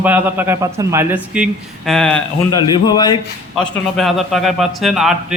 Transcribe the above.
হাজার টাকায় পাচ্ছেন mileage king Honda Livo bike. 98,000 টাকায় পাচ্ছেন।